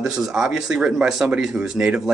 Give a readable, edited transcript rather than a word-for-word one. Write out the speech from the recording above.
This was obviously written by somebody whose native